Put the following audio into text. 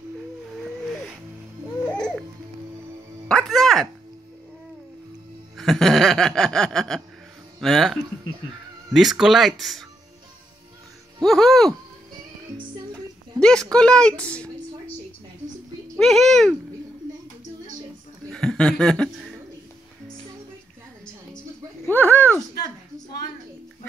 What's that? Disco lights. Woohoo! Disco lights. Woohoo! Woohoo!